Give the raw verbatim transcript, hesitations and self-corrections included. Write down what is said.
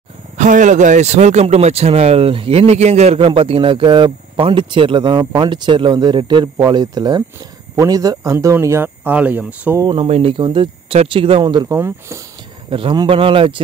Hi hello guys, welcome to my channel. இன்றைக்கி எங்கே இருக்கிறோம் பார்த்தீங்கன்னாக்கா பாண்டிச்சேரியில் தான். பாண்டிச்சேரியில் வந்து ரெட்டேரிப்பாளையத்தில் புனித அந்தோனியார் ஆலயம். ஸோ நம்ம இன்றைக்கி வந்து சர்ச்சுக்கு தான் வந்திருக்கோம். ரொம்ப நாள் ஆச்சு.